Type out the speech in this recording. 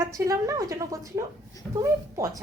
দেখাচ্ছিলাম না, ওই জন্য বলছিল তুমি পচা।